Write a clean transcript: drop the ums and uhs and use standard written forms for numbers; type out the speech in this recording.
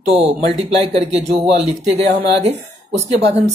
तो मल्टीप्लाई करके जो हुआ लिखते गए हम आगे। उसके बाद हम।